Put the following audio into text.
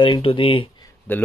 To the